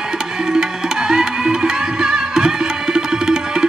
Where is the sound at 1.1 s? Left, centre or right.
Centre.